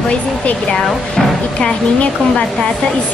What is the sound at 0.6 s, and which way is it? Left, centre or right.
Speech, centre.